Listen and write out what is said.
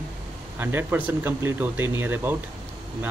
100% complete होते ही near about मैं।